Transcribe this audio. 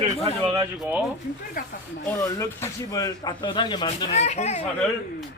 가져와가지고 오늘 럭키집을 따뜻하게 만드는 공사를.